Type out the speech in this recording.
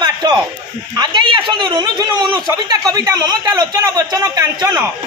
ବାଟ। ଆଗେଇ ଆସନ୍ତୁ ରୁନୁ ଝୁନୁ ମୁନୁ ସବିତା କବିତା ମମତା ଲୋଚନ ବଚନ କାଞ୍ଚନ।